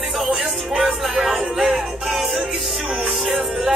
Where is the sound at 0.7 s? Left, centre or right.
Centre.